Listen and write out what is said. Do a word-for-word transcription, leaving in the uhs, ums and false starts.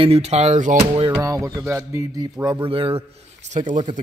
New tires all the way around. Look at that knee-deep rubber there. Let's take a look at the